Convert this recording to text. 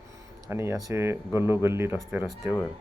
आणि असे गल्लोगल्ली, रस्ते रस्त्यावर.